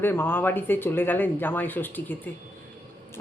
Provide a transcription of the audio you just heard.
মামা বাড়িতে চলে গেলেন জামাই ষষ্ঠী খেতে।